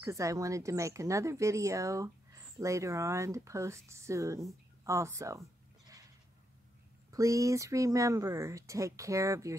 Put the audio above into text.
Because I wanted to make another video later on to post soon also. Please remember, take care of your